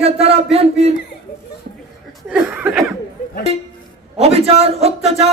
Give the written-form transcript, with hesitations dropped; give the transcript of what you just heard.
তারা বিএনপির অবিচার অত্যাচার।